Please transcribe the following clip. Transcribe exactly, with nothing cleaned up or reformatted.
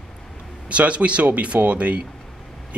So as we saw before, the